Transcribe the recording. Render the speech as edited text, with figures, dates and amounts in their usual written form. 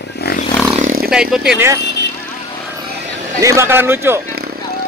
Kita ikutin ya. Ini bakalan lucu.